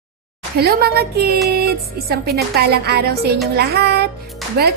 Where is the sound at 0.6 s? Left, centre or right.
Right.